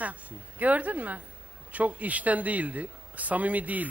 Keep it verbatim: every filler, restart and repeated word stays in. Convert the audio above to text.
Gördün mü? Çok içten değildi. Samimi değildi.